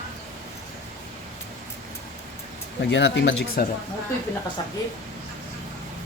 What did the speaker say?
Lagyan natin Magic Sarap. Ito yung pinakasakit.